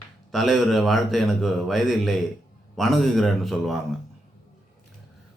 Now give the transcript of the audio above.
தலைவர் வாழ்த்த எனக்கு வயது இல்லை, வணங்குகிறேன்னு சொல்லுவாங்க.